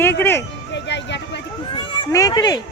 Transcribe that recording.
নেকড়ে নেকড়ে।